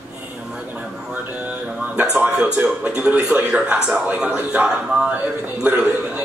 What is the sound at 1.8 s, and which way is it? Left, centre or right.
A man's voice, centre.